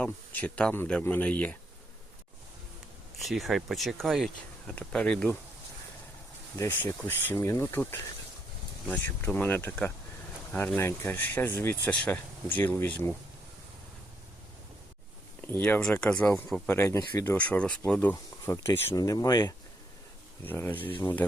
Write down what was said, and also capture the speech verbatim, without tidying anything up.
Там чи там, де в мене є. Ці хай почекають, а тепер йду десь якусь сім'ю. Ну тут, начебто, в мене така гарненька. Ще звідси ще бджіл візьму. Я вже казав в попередніх відео, що розплоду фактично немає. Зараз візьму де.